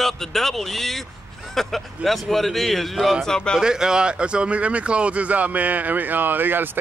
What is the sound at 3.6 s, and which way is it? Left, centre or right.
Speech, centre.